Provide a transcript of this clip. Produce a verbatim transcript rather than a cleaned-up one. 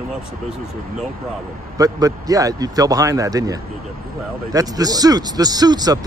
Up the business with no problem. But but yeah, you fell behind that, didn't you? Well, they That's the suits. The suits up.